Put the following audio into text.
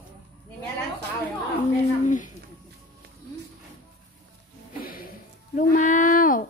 นี่แม่ร้านสาว ลุงเมา